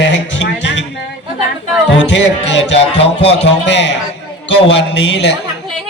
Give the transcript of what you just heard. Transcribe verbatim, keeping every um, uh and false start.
รงจริงๆ ปู่เทพเกิดจากท้องพ่อท้องแม่ ก็วันนี้แหละ